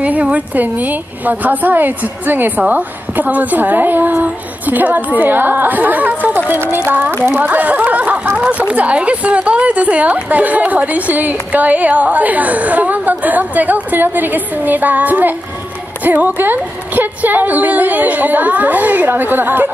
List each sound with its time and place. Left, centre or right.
0.0 s a woman's voice: right